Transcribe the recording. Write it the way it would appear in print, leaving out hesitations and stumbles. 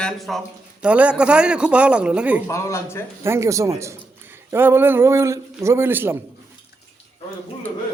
সব। তাহলে এক কথায় খুব ভালো লাগলো নাকি? খুব ভালো লাগছে। Thank you so much. এবার বলবেন রবিউল ইসলাম।